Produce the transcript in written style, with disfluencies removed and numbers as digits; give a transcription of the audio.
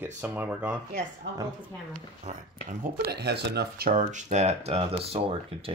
Get some while we're gone? Yes, I'll hold the camera. All right. I'm hoping it has enough charge that the solar could take.